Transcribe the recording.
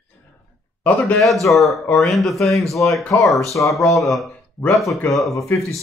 Other dads are into things like cars, so I brought a replica of a